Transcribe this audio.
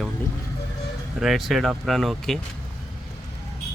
ఉంది. Right side apron okay.